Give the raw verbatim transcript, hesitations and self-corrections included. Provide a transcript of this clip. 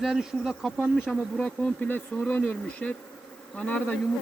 Şurada kapanmış ama bura komple sonradan örmüşler. Anar da yumurta.